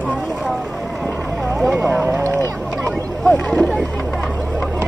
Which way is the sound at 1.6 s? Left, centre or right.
Right.